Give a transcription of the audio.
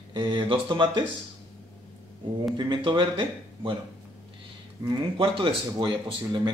Dos tomates, un pimiento verde, bueno, un cuarto de cebolla posiblemente.